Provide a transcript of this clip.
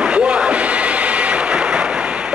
1.